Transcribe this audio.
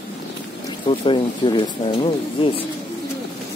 Что-то интересное. Ну, здесь.